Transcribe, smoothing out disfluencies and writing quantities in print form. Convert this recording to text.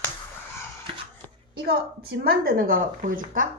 이거 집 만드는 거 보여줄까?